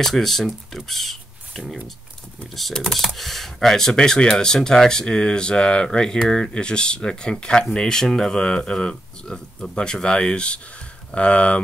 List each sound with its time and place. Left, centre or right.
0.0 s speech: centre
2.5 s speech: centre; by 11.6 s left